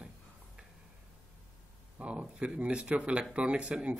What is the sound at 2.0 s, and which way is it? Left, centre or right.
Speech, right.